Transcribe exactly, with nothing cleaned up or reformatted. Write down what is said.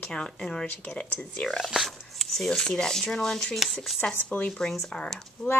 Account in order to get it to zero. So you'll see that journal entry successfully brings our last